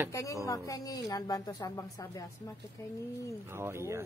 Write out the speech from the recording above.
Kenging mah kenging, ngan bantosan bangsa beas mah teu kenging. Oh iya.